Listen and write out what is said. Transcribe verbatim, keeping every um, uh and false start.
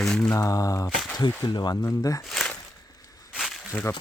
있나 붙어있길래 왔는데 제가.